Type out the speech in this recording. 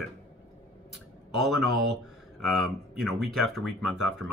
All in all, you know, week after week, month after month,